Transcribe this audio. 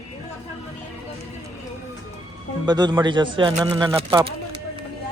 બધું જ મળી જશે. આ નાના નાના પાપ.